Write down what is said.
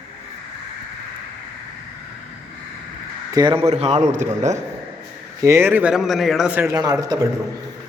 കയറുമ്പോൾ ഒരു ഹാൾ കൊടുത്തിട്ടുണ്ട്. കയറി വരുമ്പോൾ തന്നെ ഇട സൈഡിലാണ് അടുത്ത ബെഡ്റൂം.